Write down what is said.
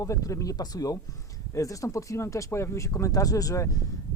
Które mi nie pasują. Zresztą pod filmem też pojawiły się komentarze, że